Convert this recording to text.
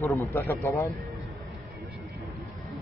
المنتخب طبعا.